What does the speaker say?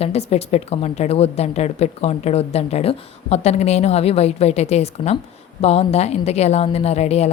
అంటే స్పెట్స్ పెట్టుకోమంటాడు, వద్దంటాడు, పెట్టుకో అంటాడు, వద్దంటాడు. మొత్తానికి నేను అవి వైట్ వైట్ అయితే వేసుకున్నాం. బాగుందా? ఇంతకీ ఎలా ఉంది నా రెడీ ఎలా?